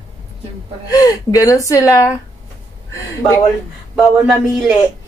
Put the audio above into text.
Siyempre. Ganun sila. Bawal, bawal mamili.